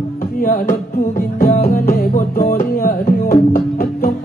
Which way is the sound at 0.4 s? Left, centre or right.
Left.